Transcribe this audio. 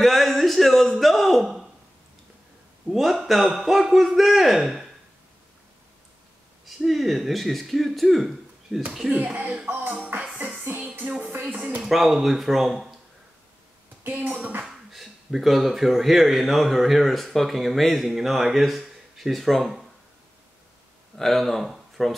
Guys, this shit was dope. What the fuck was that? Shit, and she's cute too. She's cute. Probably from because of her hair, you know, her hair is fucking amazing, you know. I guess she's from, I don't know, from